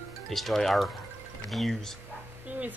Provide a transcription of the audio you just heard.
Destroy our views.